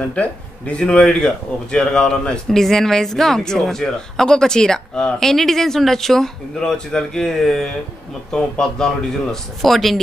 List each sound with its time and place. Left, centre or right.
0.1 s speech: left; by 9.9 s centre